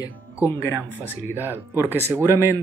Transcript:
con gran facilidad, porque seguramente